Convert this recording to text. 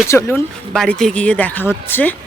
চলুন বাড়িতে গিয়ে দেখা হচ্ছে।